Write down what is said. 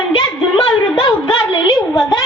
म्हणजे जुलमाविरुद्ध उद्गारलेली वज्राची.